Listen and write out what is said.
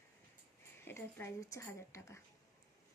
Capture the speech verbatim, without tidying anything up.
এটার প্রাইস হচ্ছে হাজার টাকা।